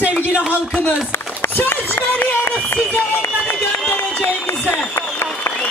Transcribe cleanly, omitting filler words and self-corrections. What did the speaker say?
Sevgili halkımız, söz veriyoruz size onları göndereceğimize.